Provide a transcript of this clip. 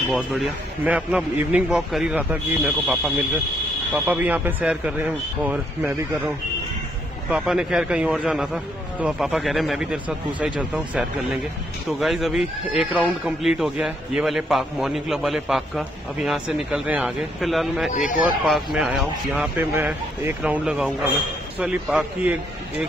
बहुत बढ़िया। मैं अपना इवनिंग वॉक कर ही रहा था कि मेरे को पापा मिल गए। पापा भी यहाँ पे सैर कर रहे हैं और मैं भी कर रहा हूँ। पापा ने खैर कहीं और जाना था, तो अब पापा कह रहे हैं मैं भी तेरे साथ पूसा ही चलता हूँ, सैर कर लेंगे। तो गाइज अभी एक राउंड कंप्लीट हो गया है ये वाले park, morning club वाले पार्क का। अब यहाँ से निकल रहे हैं आगे। फिलहाल मैं एक और पार्क में आया हूँ, यहाँ पे मैं एक राउंड लगाऊंगा। मैं इस वाली पार्क की एक